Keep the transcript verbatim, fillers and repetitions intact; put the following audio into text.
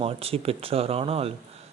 ஆட்சி பெற்றாரானால்.